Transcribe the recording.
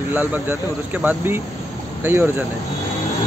लाल बाग जाते हैं और उसके बाद भी कहीं और जाना है।